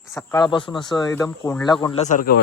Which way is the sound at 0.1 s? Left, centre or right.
Centre.